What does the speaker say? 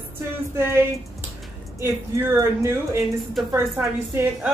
Tuesday. If you're new and this is the first time you're seeing